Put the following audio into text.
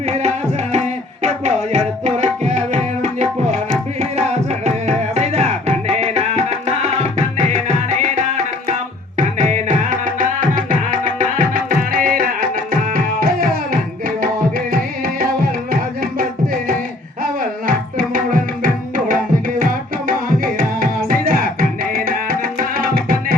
நம்பிராசனே, எப்போ எடுத்துரைக்க வேணும் எப்போ நம்பிராசனே. செய்தா தன்னே நானண்ணாம் தன்னே நானே நானண்ணாம் தன்னே நானண்ணா நானண்ணா நானே நானண்ணா. நங்கை மோகினி அவள் ராஜன் பத்தினி அவள் நாட்டமுடன் பெண் குழந்தைக்கு வாட்டமாகிறாள். செய்தா தன்னே நானண்ணாம் தன்னே.